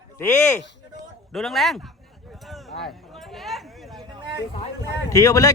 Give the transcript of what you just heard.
ดี โดนแรงๆ ทีออกไปเลย